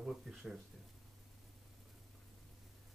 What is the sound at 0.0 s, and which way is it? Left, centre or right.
Speech, centre.